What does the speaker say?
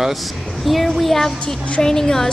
Here we have training us.